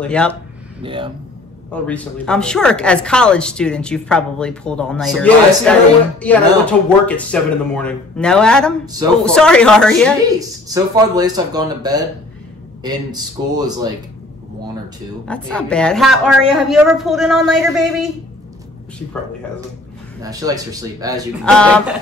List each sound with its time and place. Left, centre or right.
0.0 s a woman's voice: centre
0.8 s speech: centre
1.7 s a woman's voice: centre
10.7 s speech: centre
15.2 s a woman's voice: centre
20.2 s speech: centre
21.5 s a woman's voice: centre